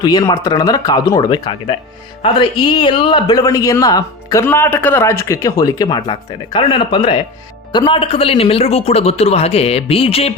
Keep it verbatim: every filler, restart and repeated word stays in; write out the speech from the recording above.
ಏನ್ ಮಾಡ್ತಾರೆ ಅನ್ನೋದನ್ನ ಕಾದು ನೋಡಬೇಕಾಗಿದೆ. ಆದರೆ ಈ ಎಲ್ಲ ಬೆಳವಣಿಗೆಯನ್ನ ಕರ್ನಾಟಕದ ರಾಜಕೀಯಕ್ಕೆ ಹೋಲಿಕೆ ಮಾಡಲಾಗ್ತಾ ಇದೆ. ಕಾರಣ ಏನಪ್ಪಾ ಅಂದ್ರೆ, ಕರ್ನಾಟಕದಲ್ಲಿ ನಿಮ್ಮೆಲ್ಲರಿಗೂ ಕೂಡ ಗೊತ್ತಿರುವ ಹಾಗೆ ಬಿಜೆಪಿ.